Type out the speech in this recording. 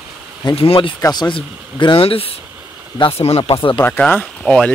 A gente viu modificações grandes da semana passada pra cá. Olha,